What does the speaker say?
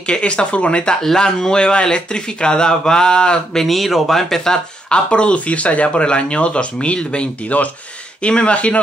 Que esta furgoneta, la nueva electrificada, va a venir o va a empezar a producirse allá por el año 2022. Y me imagino